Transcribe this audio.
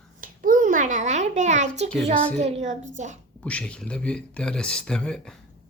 Bu numaralar birazcık zor geliyor bize. Bu şekilde bir devre sistemi.